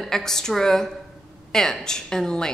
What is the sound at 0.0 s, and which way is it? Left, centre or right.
A woman's voice, centre.